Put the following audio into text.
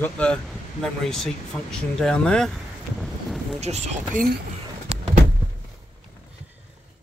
Got the memory seat function down there. We'll just hop in.